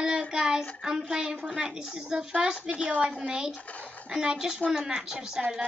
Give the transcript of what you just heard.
Hello guys, I'm playing Fortnite. This is the first video I've made and I just want a match of solo.